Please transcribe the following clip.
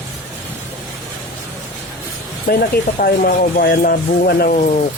May nakita tayo, mga kababayan, na bunga ng